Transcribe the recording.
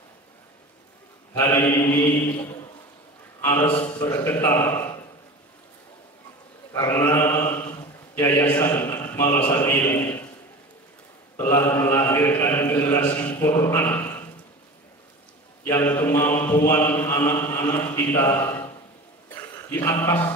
Hari ini harus bergetar karena Yayasan Akmala Sabila telah melahirkan generasi Quran yang kemampuan anak-anak kita di atas.